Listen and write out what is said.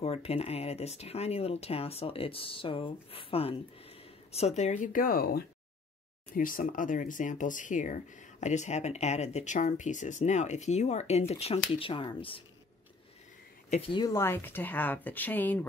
Gourd pin, I added this tiny little tassel. It's so fun. So there you go. Here's some other examples here. I just haven't added the charm pieces. Now, if you are into chunky charms, if you like to have the chain.